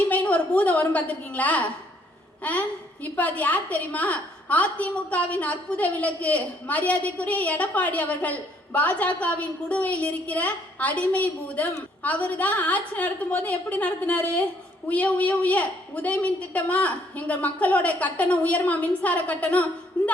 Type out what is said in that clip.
அடிமைன்னு ஒரு பூதம் வரும் பார்த்துருக்கீங்களா? இப்ப அது யார் தெரியுமா? அதிமுகவின் அற்புத விளக்கு மரியாதைக்குரிய எடப்பாடி அவர்கள் பாஜகவின் குடுவையில் இருக்கிற அடிமை பூதம். அவரு தான் ஆட்சி நடத்தும் போது எப்படி நடத்தினாரு? உய உய உய உதயமின் திட்டமா, எங்க மக்களோட கட்டணம் உயர்மா, மின்சார கட்டணம், இந்த